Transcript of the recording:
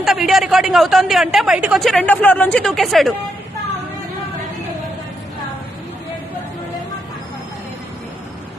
Video recording అవుతోంది అంటే బయటకు వచ్చి రెండో ఫ్లోర్ నుంచి దూకేశాడు.